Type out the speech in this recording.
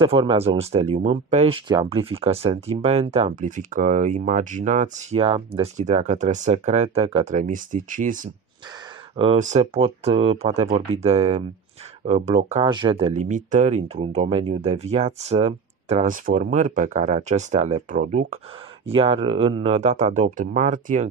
Se formează un stelium în Pești, amplifică sentimente, amplifică imaginația, deschiderea către secrete, către misticism. Se poate vorbi de blocaje, de limitări într-un domeniu de viață, transformări pe care acestea le produc, iar în data de 8 martie, în